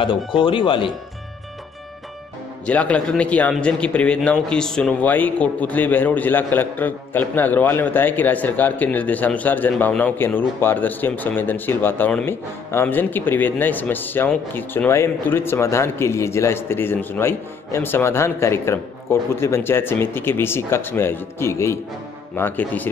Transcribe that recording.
यादव खोहरी वाले। जिला कलेक्टर ने की आमजन की परिवेदनाओं की सुनवाई। कोटपुतली बहरोड जिला कलेक्टर कल्पना अग्रवाल ने बताया कि राज्य सरकार के निर्देशानुसार जन भावनाओं के अनुरूप पारदर्शी एवं संवेदनशील वातावरण में आमजन की परिवेदनाएं समस्याओं की सुनवाई एवं त्वरित समाधान के लिए जिला स्तरीय जन सुनवाई एवं समाधान कार्यक्रम कोटपुतली पंचायत समिति के बीसी कक्ष में आयोजित की गई। माह के तीसरे।